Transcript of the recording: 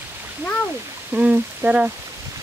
No. Tara.